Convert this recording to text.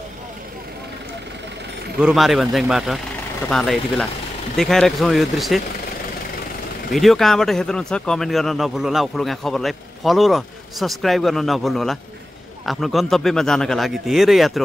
गोरुमारे भन्ज्याङबाट तपाईँहरूलाई यति बेला देखाइरहेको छौँ यो दृश्य। भिडियो कहाँबाट हेर्नुहुन्छ कमेन्ट गर्न नभुल्नुहोला। ओखलढुङ्गा खबरलाई फलो र सब्सक्राइब गर्न नभुल्नुहोला। आफ्नो गन्तव्यमा जानका लागि धेरै यात्रु।